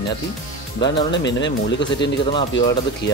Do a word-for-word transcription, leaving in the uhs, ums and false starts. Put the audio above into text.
අපි. බලන්න යාළුවනේ, මෙන්න මේ මූලික සෙටින් ටික තමයි අපි ඔයාලට අද.